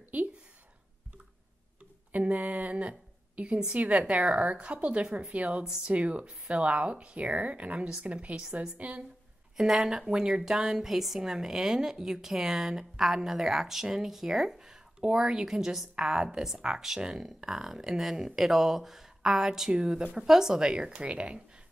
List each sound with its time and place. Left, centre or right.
0.1 s a sound: right
2.1 s a sound: right
3.5 s speech: right
4.1 s a woman's voice: right
9.6 s a woman's voice: centre
10.4 s a woman's voice: centre
20.2 s a woman's voice: centre; by 21.4 s right